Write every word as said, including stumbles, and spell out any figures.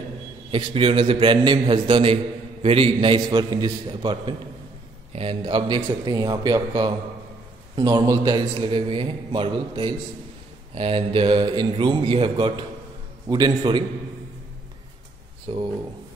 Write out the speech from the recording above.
Experion as a brand name has done a very nice work in this apartment. And आप देख सकते हैं यहाँ पे आपका नॉर्मल टाइल्स लगे हुए हैं, marble tiles, and in room you have got wooden flooring. So.